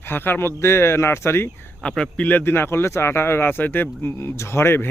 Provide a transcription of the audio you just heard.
ফাঁকার মধ্যে নার্সারি আপনার পিলার দিয়ে না করলে চারাটা নার্সারিতে ঝড়ে।